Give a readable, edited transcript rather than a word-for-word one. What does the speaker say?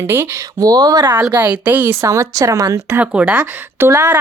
ఓవరాల్గా అయితే ఈ సంవత్సరం అంతా కూడా.